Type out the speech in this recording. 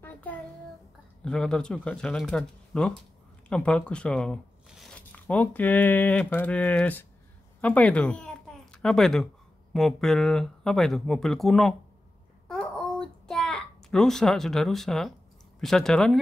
Ada juga. Eskavator juga jalankan. Loh, yang bagus loh. Oke, baris. Apa itu? Apa itu? Mobil apa itu? Mobil kuno. Oh, udah. Rusak, sudah rusak. Bisa jalan?